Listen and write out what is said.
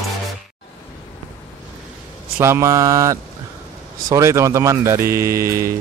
Selamat sore teman-teman dari